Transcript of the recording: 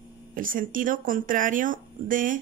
El sentido contrario de